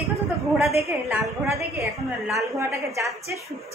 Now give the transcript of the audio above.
দেখেছো তো ঘোড়া দেখে, লাল ঘোড়া দেখে এখন লাল ঘোড়াটাকে যাচ্ছে।